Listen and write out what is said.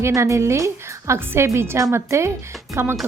ನಾನಿಲ್ಲಿ ಅಗಸೆ ಬೀಜ ಮತ್ತು ಕಮಕ.